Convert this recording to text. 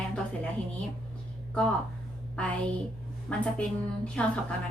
งานตัวเสร็จแล้วทีนี้ ก็ไป มันจะเป็นที่เราขับตอนนั้น